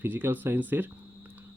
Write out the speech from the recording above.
Physical সায়েন্সের।